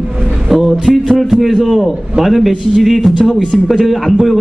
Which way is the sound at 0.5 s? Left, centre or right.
Centre.